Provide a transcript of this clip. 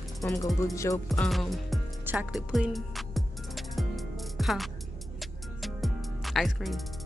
I'm gonna go get your chocolate pudding. Huh? Ice cream.